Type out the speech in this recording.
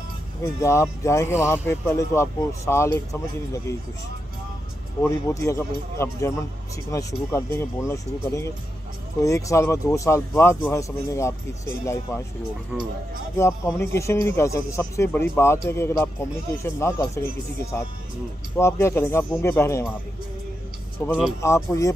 क्योंकि आप जाएंगे वहाँ पे, पहले तो आपको साल एक समझ ही नहीं लगेगी कुछ, थोड़ी बहुत ही अगर आप जर्मन सीखना शुरू कर देंगे, बोलना शुरू करेंगे, तो एक साल बाद, 2 साल बाद जो है समझ लेंगे आपकी सही लाइफ वहाँ शुरू होगी। क्योंकि आप कम्युनिकेशन ही नहीं कर सकते। सबसे बड़ी बात है कि अगर आप कम्युनिकेशन ना कर सकें किसी के साथ तो आप क्या करेंगे? आप गूंगे बहरे हैं वहाँ पे। तो मतलब आपको ये।